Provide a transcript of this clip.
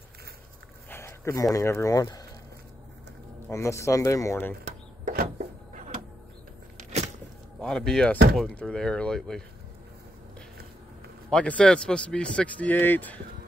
Good morning, everyone. On this Sunday morning. A lot of BS floating through the air lately. Like I said, it's supposed to be 68.